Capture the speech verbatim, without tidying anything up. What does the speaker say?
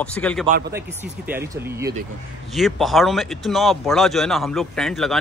Obstacle के बाहर पता है किस चीज़ की तैयारी चली? ये देखें, ये पहाड़ों में इतना बड़ा जो है ना हम लोग टेंट लगाने।